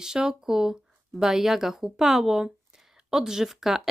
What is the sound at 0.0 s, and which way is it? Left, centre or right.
Speech, centre.